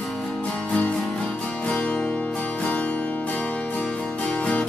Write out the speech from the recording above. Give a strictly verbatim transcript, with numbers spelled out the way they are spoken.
(no speech)